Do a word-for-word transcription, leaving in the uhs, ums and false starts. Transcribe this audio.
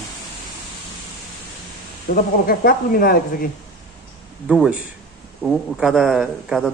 Então dá pra colocar quatro luminárias com isso aqui. Duas. Um, cada, cada.